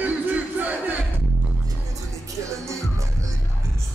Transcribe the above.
YouTube trending. Killing me.